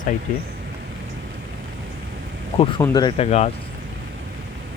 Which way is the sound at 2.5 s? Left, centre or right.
Centre.